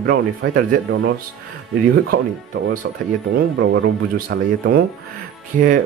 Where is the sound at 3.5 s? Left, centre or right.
Right.